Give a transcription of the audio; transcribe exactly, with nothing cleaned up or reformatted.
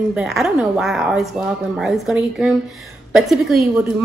But I don't know why I always vlog when Marley's gonna get groomed. But typically we'll do